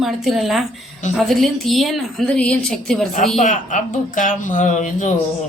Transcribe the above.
ಮಾಡ್ತೀರಲ್ಲ, ಅದ್ರಲಿಂತ ಏನು ಅಂದ್ರೆ ಏನು ಶಕ್ತಿ ಬರ್ತದೆ? ಹಬ್ಬಕ್ಕೆ ಇದು.